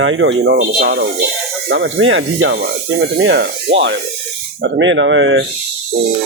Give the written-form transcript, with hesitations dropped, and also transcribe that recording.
ကြီးတော့ရင်တော့မစားတော့ဘူးပေါ့။ဒါပေမဲ့ထမင်းကအဓိကမှာထမင်းကဝတယ်ပေါ့။ထမင်းကဒါပေမဲ့ဟို။